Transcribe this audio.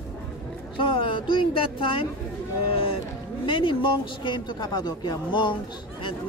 So during that time, many monks came to Cappadocia, monks and